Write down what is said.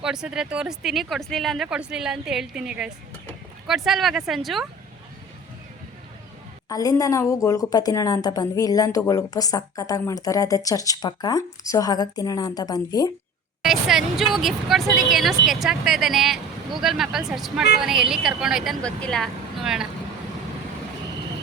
ಕೊಡ್ಸಿದ್ರೆ ತೋರಿಸ್ತೀನಿ, ಕೊಡಿಸ್ಲಿಲ್ಲ ಅಂದರೆ ಕೊಡಿಸ್ಲಿಲ್ಲ ಅಂತ ಹೇಳ್ತೀನಿ ಗೈಸ್. ಕೊಡ್ಸಲ್ವಾಗ ಸಂಜು? ಅಲ್ಲಿಂದ ನಾವು ಗೋಲ್ಗುಪ್ಪ ತಿನ್ನೋಣ ಅಂತ ಬಂದ್ವಿ. ಇಲ್ಲಂತೂ ಗೋಲ್ಗುಪ್ಪ ಸಖತ್ತಾಗಿ ಮಾಡ್ತಾರೆ, ಅದೇ ಚರ್ಚ್ ಪಕ್ಕ. ಸೊ ಹಾಗಾಗಿ ತಿನ್ನೋಣ ಅಂತ ಬಂದ್ವಿ. ಗೈಸ್, ಸಂಜು ಗಿಫ್ಟ್ ಕೊಡ್ಸೋದಕ್ಕೆ ಏನೋ ಸ್ಕೆಚ್ ಆಗ್ತಾ ಇದ್ದಾನೆ. ಗೂಗಲ್ ಮ್ಯಾಪಲ್ಲಿ ಸರ್ಚ್ ಮಾಡ್ತಾವನೆ, ಎಲ್ಲಿ ಕರ್ಕೊಂಡು ಹೋಯ್ತಾನೆ ಗೊತ್ತಿಲ್ಲ, ನೋಡೋಣ.